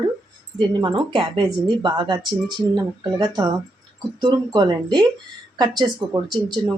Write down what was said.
దీన్ని మనం క్యాబేజీని బాగా చిన్న చిన్న ముక్కలుగా తురుముకోవాలండి. కట్ చేసుకోకూడదు, చిన్న చిన్న.